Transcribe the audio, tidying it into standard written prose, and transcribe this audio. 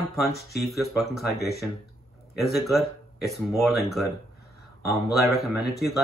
Punch GFuel Sparkling Hydration. Is it good? It's more than good. Will I recommend it to you guys?